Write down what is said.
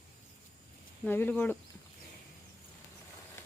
ನವಿಲುಗಳು.